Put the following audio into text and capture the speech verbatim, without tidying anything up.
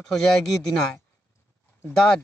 हो जाएगी deny. The.